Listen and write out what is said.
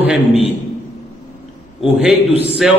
Ré, Mi. O rei do céu.